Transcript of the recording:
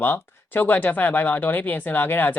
ပါ။ချုပ်ကွက် defense ပိုင်းမှာအတော်လေးပြင်ဆင်လာခဲ့တာ။